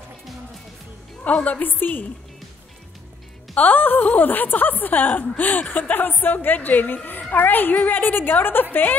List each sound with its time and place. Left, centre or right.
1.2 s a woman's voice: left
3.5 s a woman's voice: left